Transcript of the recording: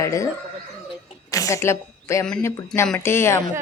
ఇంకట్లా ఏమన్నా పుట్టినామంటే ఆ.